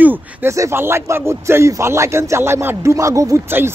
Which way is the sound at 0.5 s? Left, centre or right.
Right.